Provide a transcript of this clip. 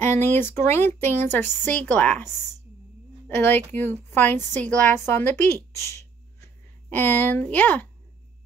And these green things are sea glass. Like you find sea glass on the beach. And yeah.